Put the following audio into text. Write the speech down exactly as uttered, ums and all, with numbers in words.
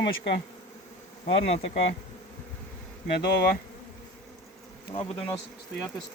Рамочка гарна така, медова. Вона буде у нас стояти.